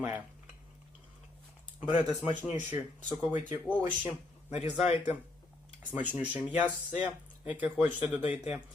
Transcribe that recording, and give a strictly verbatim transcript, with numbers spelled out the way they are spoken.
Берете смачніші соковиті овочі, нарізаєте, смачніше м'ясо, яке хочете, додаєте.